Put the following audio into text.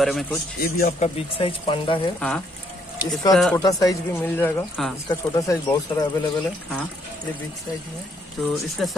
बारे में कुछ। ये भी आपका बिग साइज पांडा है। हाँ। इसका छोटा साइज भी मिल जाएगा। हाँ। इसका छोटा साइज बहुत सारा अवेलेबल है। हाँ। ये बिग साइज में। तो इसका।